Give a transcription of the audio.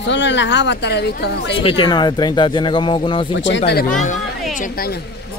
Solo en las Avatar he visto a Sí, tiene más de 30, tiene como unos 50 años. 80 años.